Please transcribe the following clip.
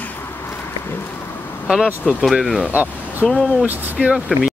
離すと取れるの。あ、そのまま押し付けなくてもいい。